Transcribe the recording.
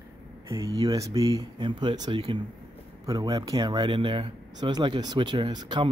A USB input so you can put a webcam right in there. So it's like a switcher. It's a